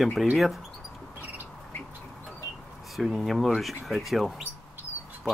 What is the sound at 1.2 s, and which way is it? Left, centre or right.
Squawk, right.